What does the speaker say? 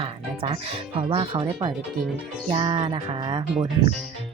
นะจ๊ะเพราะว่าเขาได้ปล่อยไปกินหญ้านะคะ บน